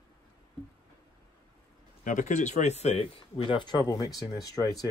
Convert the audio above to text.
Now, because it's very thick, we'd have trouble mixing this straight